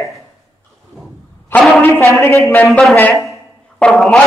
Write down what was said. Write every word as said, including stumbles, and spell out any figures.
हम अपनी फैमिली के एक मेंबर हैं और हमारे।